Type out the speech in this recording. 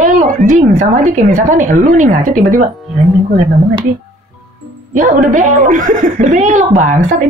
Belok, jing. Sama aja kayak misalkan nih, lu nih ngaca tiba-tiba, ya anjing gue ganteng banget sih. Ya udah belok bangsat.